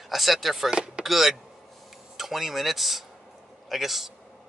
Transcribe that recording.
I sat there for a good 20 minutes, I guess.